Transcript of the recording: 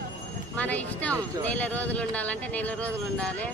మన ఇష్టం, నెల రోజులు ఉండాలంటే నెల రోజులు ఉండాలి.